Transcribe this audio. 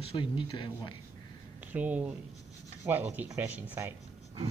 So you need to add white. So white will gatecrash inside.